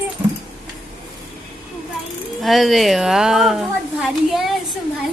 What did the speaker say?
अरे वाह, बहुत भारी है, संभाल।